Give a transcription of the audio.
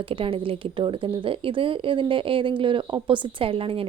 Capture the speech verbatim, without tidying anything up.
ബക്കറ്റാണ് ഇതിലേക്ക് ഇട്ട് കൊടുക്കുന്നത്. ഇത് ഇതിന്റെ ഏതെങ്കിലും ഒരു ഓപ്പോസിറ്റ് സൈഡിലാണ് ഞാൻ.